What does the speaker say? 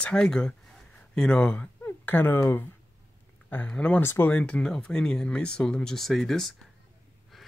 Taiga, you know, kind of, I don't want to spoil anything of any anime, so let me just say this.